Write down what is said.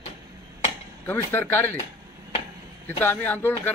Commissioner कार्यालय तिथं आम्ही आंदोलन.